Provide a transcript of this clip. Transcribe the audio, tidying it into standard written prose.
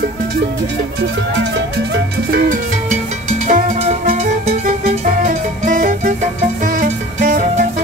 (no speech)